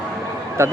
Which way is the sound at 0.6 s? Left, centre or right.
Right.